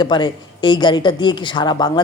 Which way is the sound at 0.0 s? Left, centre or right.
Centre.